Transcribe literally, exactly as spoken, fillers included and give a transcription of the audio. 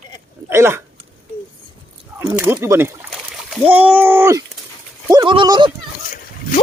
ไอ้ล่ะ มันรุดอยู่บ่นี่ โอ้ย โอ้ยรุดรุดรุด